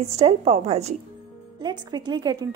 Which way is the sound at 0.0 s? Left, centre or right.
Right.